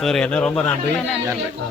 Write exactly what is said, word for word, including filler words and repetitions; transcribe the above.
வேறு என்ன, ரொம்ப நன்றி. நன்றி.